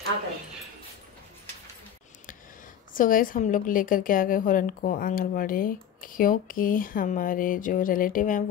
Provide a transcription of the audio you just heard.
So guys हम लोग लेकर के आ गए होरन को आंगनबाड़ी, क्योंकि हमारे जो रिलेटिव हैं।